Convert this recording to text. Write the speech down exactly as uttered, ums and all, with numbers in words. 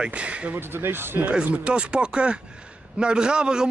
Kijk, Dan wordt het ineens... Moet ik even mijn tas pakken. Nou, daar gaan we.